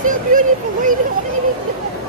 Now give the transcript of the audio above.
So beautiful. Why you don't?